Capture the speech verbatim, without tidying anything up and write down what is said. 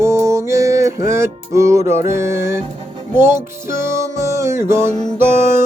횟불 아래 목숨을 건다.